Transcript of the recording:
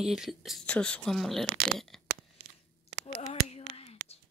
Need to swim a little bit. Where are you at?